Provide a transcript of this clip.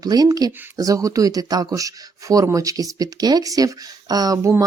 Плинки, заготуйте також формочки з-під кексів,